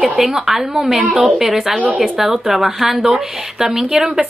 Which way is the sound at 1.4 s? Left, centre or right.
Centre.